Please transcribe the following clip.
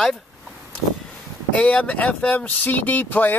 AM, FM, CD player.